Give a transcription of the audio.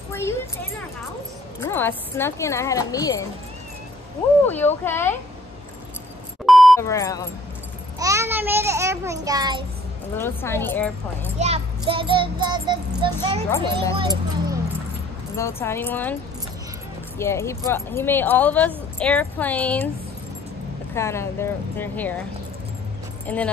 Were you in our house? No, I snuck in. I had a meeting. Woo, you okay? Around. And I made an airplane, guys. A little tiny airplane. Yeah, the very tiny one. The little tiny one. Yeah, he made all of us airplanes. Kind of, they're here. And then.